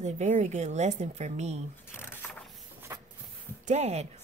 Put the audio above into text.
A very good lesson for me. Dad,